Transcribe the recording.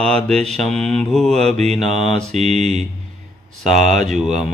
Shambhu Avinashi, Saju.